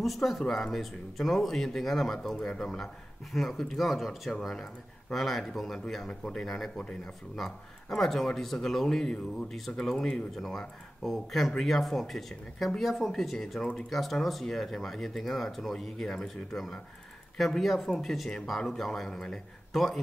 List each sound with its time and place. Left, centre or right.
0.0 s speech: centre
2.3 s speech: centre
2.6 s speech: centre